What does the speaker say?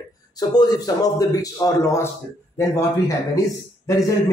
Suppose if some of the bits are lost, then what will happen is the result